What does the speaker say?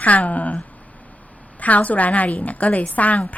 ทาง ท้าวสุรนารีเนี่ยก็เลยสร้าง